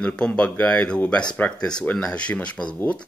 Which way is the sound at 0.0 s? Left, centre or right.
Centre.